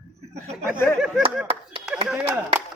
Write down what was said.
అంతే కదా.